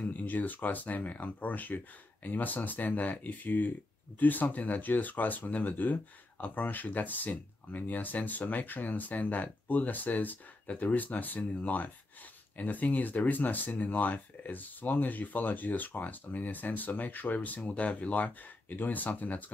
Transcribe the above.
In Jesus Christ's name, I promise you. And you must understand that if you do something that Jesus Christ will never do, I promise you that's sin. I mean, you understand? So make sure you understand that Buddha says that there is no sin in life. And the thing is, there is no sin in life as long as you follow Jesus Christ. I mean, in a sense, so make sure every single day of your life you're doing something that's